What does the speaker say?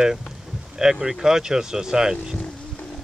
Agricultural Society.